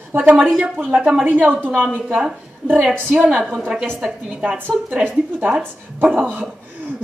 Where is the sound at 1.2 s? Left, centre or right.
Right.